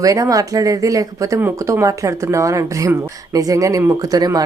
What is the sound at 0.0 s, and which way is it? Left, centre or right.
Speech, right.